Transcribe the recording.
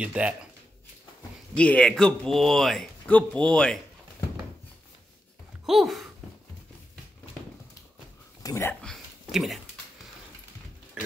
Get that. Yeah, good boy. Good boy. Whew. Give me that. Give me that.